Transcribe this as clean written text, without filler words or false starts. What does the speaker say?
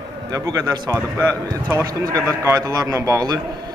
Yəni bu qədər sadə və çalışdığımız qədər qaydalarla bağlı.